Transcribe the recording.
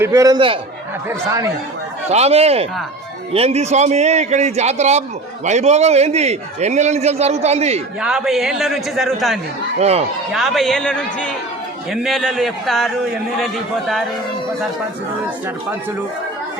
మీ పేరేందే? నా పేరు స్వామి. స్వామి, ఏంది స్వామి ఇక్కడ ఈ జాతర వైభోగం ఏంది? ఎన్ని నెలల నుంచి జరుగుతుంది? 50 ఏళ్ళ నుంచి జరుగుతుంది. 50 ఏళ్ళ నుంచి ఎమ్మెల్యేలు ఎక్కుతారు, ఎమ్మెల్యేలు దిగిపోతారు, ఉప సర్పంచులు, సర్పంచులు.